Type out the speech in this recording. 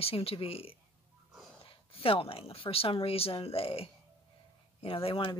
Seem to be filming. For some reason, they want to